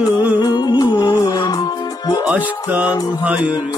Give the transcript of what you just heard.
Bu aşktan hayır.